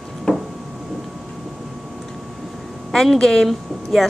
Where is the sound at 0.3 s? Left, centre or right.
Left.